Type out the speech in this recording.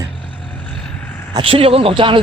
아, 출력은 걱정 안 해도.